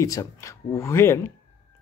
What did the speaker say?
छ? When.